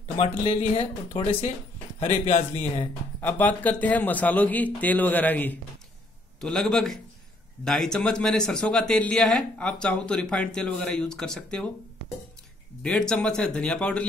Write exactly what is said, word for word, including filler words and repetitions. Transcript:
टमाटर ले लिए हैं और थोड़े से हरे प्याज लिए हैं। अब बात करते हैं मसालों की, तेल वगैरह की। तो लगभग ढाई चम्मच मैंने सरसों का तेल लिया है, आप चाहो तो रिफाइंड तेल वगैरह यूज कर सकते हो। डेढ़ चम्मच है धनिया पाउडर।